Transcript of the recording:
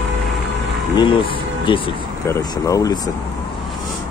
Минус 10, короче, на улице.